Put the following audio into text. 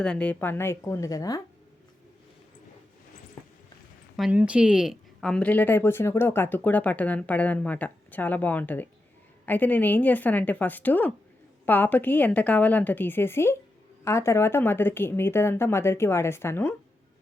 అండి, పన్నా ఎక్కువ ఉంది కదా. మంచి అంబ్రెల్లా టైప్ వచ్చినా కూడా ఒక అతుకు కూడా పడదనమాట. చాలా బాగుంటుంది. అయితే నేను ఏం చేస్తానంటే ఫస్ట్ పాపకి ఎంత కావాలో అంత తీసేసి ఆ తర్వాత మదర్కి మిగతాదంతా మదర్కి వాడేస్తాను.